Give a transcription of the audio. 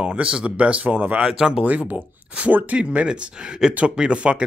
This is the best phone I've. It's unbelievable. 14 minutes it took me to fucking